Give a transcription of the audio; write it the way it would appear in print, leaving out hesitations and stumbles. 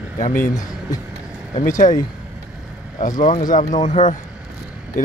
I mean, let me tell you, as long as I've known her, it